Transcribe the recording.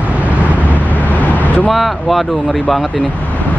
Cuma waduh, ngeri banget ini.